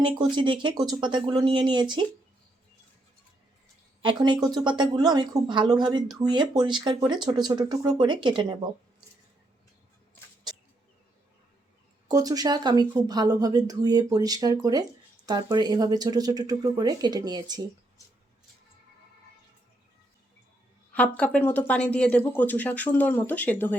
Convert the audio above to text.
কচি দেখে কচু পাতাগুলো নিয়ে নিয়েছি। এখন এই কচু পাতাগুলো আমি খুব ভালোভাবে ধুয়ে পরিষ্কার করে ছোট ছোট টুকরো করে কেটে নেব। কচু শাক আমি খুব ভালোভাবে ধুয়ে পরিষ্কার করে তারপরে এভাবে ছোট ছোট টুকরো করে কেটে নিয়েছি। হাফ কাপের মতো পানি দিয়ে দেবো, কচু শাক সুন্দর মতো সেদ্ধ হয়ে।